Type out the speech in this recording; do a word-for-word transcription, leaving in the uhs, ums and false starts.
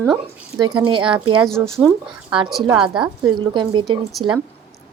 তো এখানে পেঁয়াজ, রসুন আর ছিল আদা, তো এগুলোকে আমি বেটে নিচ্ছিলাম।